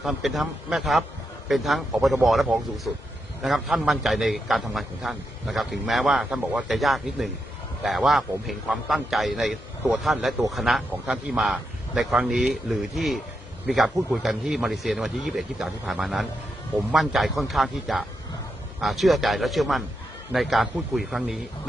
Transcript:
ท่านเป็นทั้งแม่ทัพเป็นทั้งผบ.ทบ.และผบ.สูงสุดนะครับท่านมั่นใจในการทำงานของท่านนะครับถึงแม้ว่าท่านบอกว่าจะยากนิดนึงแต่ว่าผมเห็นความตั้งใจในตัวท่านและตัวคณะของท่านที่มาในครั้งนี้หรือที่มีการพูดคุยกันที่มาเลเซียในวันที่ 21 23 ที่ผ่านมานั้นผมมั่นใจค่อนข้างที่จะ เชื่อใจและเชื่อมั่นในการพูดคุยครั้งนี้